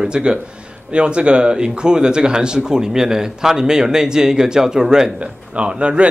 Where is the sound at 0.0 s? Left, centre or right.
Centre.